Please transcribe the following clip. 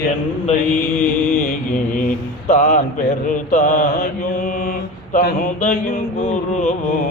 என்னை தான் பெருதாயும் தந்தையும் குருவும்.